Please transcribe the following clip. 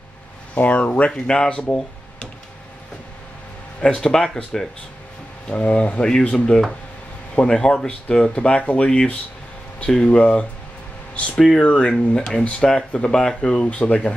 are recognizable as tobacco sticks. They use them to, when they harvest the tobacco leaves, to spear and stack the tobacco so they can